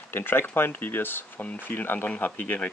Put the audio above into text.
Den Trackpoint, wie wir es von vielen anderen HP-Geräten